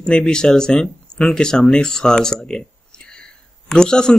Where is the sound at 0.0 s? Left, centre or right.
Centre.